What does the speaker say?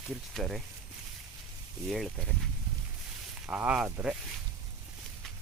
ಕಿರ್ಚ್ತಾರೆ, ಹೇಳ್ತಾರೆ. ಆದರೆ.